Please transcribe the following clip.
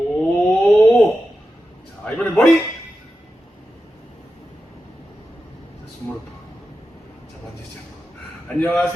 오. 자, 이번에 머리. 자, 손무릎. 자, 번지점프. 안녕하세요.